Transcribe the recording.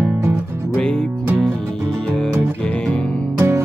Rape me again.